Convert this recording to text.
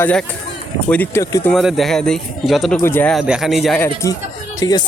যাক, ওই দিকটা একটু তোমাদের দেখা দিই, যতটুকু যায় দেখানি যায় আর কি, ঠিক আছে।